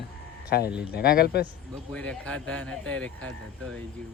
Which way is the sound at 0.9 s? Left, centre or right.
Left.